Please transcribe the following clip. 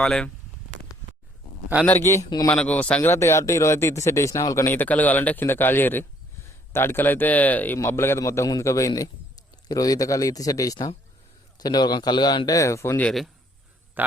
కావాలి అందరికీ. ఇంక మనకు సంక్రాంతి కాబట్టి ఈరోజు అయితే ఈత సెట్ వేసిన. వాళ్ళకి ఈతకాలు కావాలంటే కింద కాల్ చేయరు. తాటికలు అయితే ఈ మబ్బులకైతే మొత్తం గుంజుకపోయింది. ఈరోజు ఈతకాలు ఈత సెట్ వేసిన. చిన్న ఒక కళ్ళు కావాలంటే ఫోన్ చేయరు.